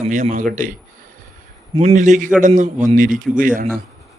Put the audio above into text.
സമയമാകട്ടെ മുന്നിലേക്ക് കടന്നു വന്നിരിക്കുകയാണ്.